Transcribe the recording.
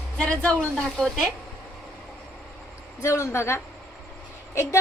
जरा जवळून दाखवते, जवळून बघा एकदम.